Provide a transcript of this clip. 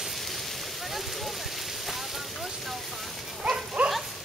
Das war ganz komisch. Ja, war ein Durchlaufer. Was?